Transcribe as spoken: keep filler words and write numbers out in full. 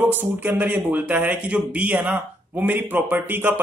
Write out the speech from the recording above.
Suit के अंदर ये बोलता है कि जो बी है ना वो मेरी प्रॉपर्टी का।